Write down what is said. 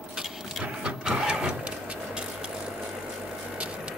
(no speech)